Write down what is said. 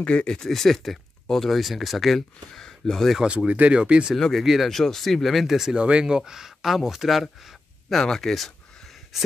Que es este, otros dicen que es aquel. Los dejo a su criterio, piensen lo que quieran, yo simplemente se los vengo a mostrar, nada más que eso.